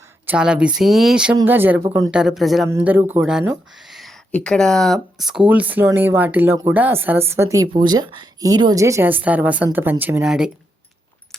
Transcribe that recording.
చాలా విశేషంగా జరుపుకుంటారు ప్రజలందరూ కూడాను. ఇక్కడ స్కూల్స్లోని వాటిల్లో కూడా సరస్వతి పూజ ఈరోజే చేస్తారు, వసంత పంచమి నాడే.